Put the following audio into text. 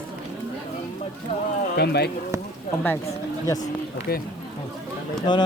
Come back. Come back. Yes. Okay. No.